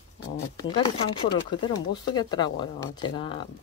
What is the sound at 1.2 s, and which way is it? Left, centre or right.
Speech, centre.